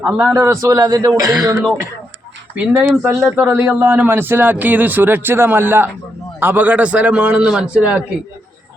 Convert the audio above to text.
അള്ളാഹിന്റെ റസൂൽ അതിന്റെ ഉള്ളിൽ നിന്നു. പിന്നെയും തല്ലത്ത് റളിയല്ലാഹു മനസ്സിലാക്കി ഇത് സുരക്ഷിതമല്ല, അപകട സ്ഥലമാണെന്ന് മനസ്സിലാക്കി.